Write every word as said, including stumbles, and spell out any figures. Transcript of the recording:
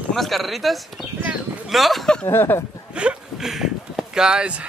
¿Unas carreritas? No. No? Guys,